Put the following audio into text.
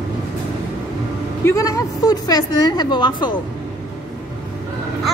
You're gonna have food first and then have a waffle.